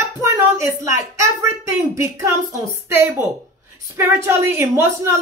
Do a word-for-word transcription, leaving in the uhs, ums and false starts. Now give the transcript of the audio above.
Point on, it's like everything becomes unstable. Spiritually, emotionally.